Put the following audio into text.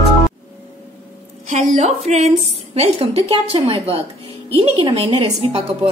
Hello friends, welcome to Capture My Work. இன்னைக்கு நம்ம என்ன ரெசிபி பார்க்க போறோம்?